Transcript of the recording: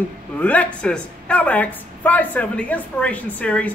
Lexus LX 570 Inspiration Series.